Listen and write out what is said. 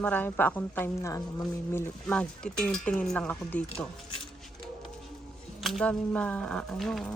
Marami pa akong time na ano, mamimili. Magtitingin-tingin lang ako dito. Ang daming ano.